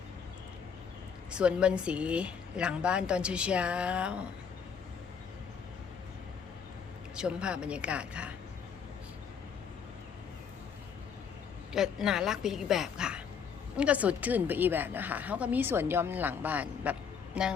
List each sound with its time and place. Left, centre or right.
1.3 s speech: centre
7.2 s speech: centre
11.7 s a woman's voice: centre